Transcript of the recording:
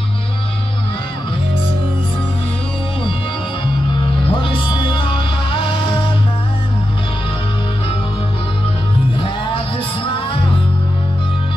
Pictures of you, well, they're still on my mind. You have the smile.